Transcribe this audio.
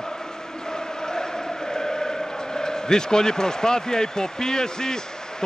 Δύσκολη προσπάθεια, υποπίεση.